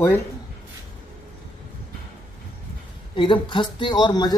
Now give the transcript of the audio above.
Oil एकदम खस्ती और मजे।